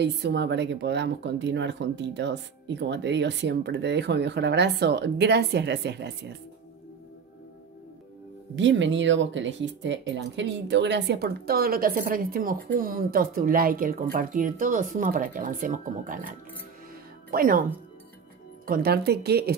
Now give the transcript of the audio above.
Y suma para que podamos continuar juntitos. Y como te digo siempre, te dejo mi mejor abrazo. Gracias, gracias, gracias. Bienvenido vos que elegiste el angelito. Gracias por todo lo que haces para que estemos juntos. Tu like, el compartir, todo suma para que avancemos como canal. Bueno, contarte que